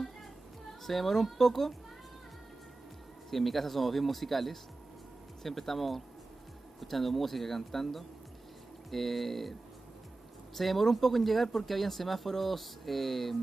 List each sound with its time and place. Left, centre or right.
0.8 s speech: centre
3.3 s speech: centre